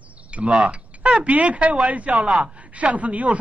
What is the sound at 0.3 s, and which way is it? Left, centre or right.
Speech, right.